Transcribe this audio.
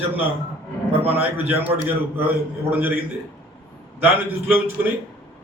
మరి మా నాయకుడు జగన్మోహన్ రెడ్డి గారు ఇవ్వడం జరిగింది. దాన్ని దృష్టిలో ఉంచుకుని.